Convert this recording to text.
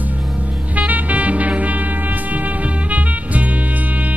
(no speech)